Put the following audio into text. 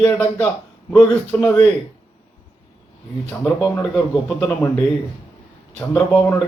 డంకా మ్రోగిస్తున్నది. ఇది చంద్రబాబు నాయుడు గారు గొప్పతనం అండి. చంద్రబాబు నాయుడు.